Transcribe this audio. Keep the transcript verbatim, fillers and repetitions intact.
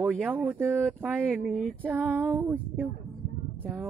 我要的带你郊游。郊。